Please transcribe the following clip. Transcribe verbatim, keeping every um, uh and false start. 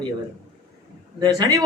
இந்த சனி.